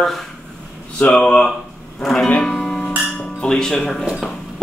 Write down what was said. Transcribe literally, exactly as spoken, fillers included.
So, uh, all right, man. Felicia and her dad.